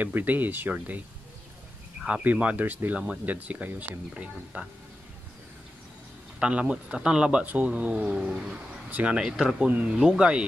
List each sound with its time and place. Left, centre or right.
0.0 s speech: right
2.0 s speech: centre
6.4 s speech: centre